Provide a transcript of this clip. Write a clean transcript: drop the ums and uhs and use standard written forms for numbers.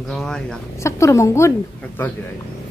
Gamay ah. Sakto ra man gud. Ito di ay.